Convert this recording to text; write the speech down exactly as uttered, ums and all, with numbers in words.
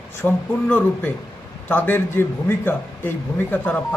সম্পূর্ণরূপে তাদের যে ভূমিকা, এই ভূমিকা তারা।